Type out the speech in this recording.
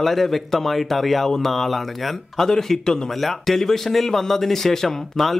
വളരെ വ്യക്തമായിട്ട് അറിയാവുന്ന ആളാണ് ഞാൻ. അതൊരു ഹിറ്റൊന്നുമല്ല. ടെലിവിഷനിൽ വന്നതിന് ശേഷം